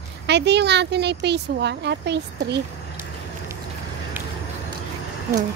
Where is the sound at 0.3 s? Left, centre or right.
Right.